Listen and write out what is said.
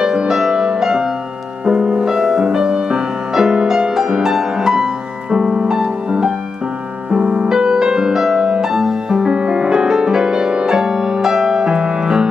(no speech)